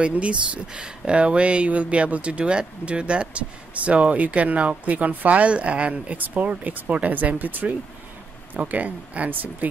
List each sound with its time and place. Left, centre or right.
0.0 s speech: right